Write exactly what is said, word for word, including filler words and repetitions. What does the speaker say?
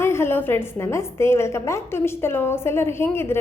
Hi hello friends, ನಮಸ್ತೆ. Welcome back to Mishita Vlogs. ಎಲ್ಲರೂ ಹೆಂಗಿದ್ರೆ?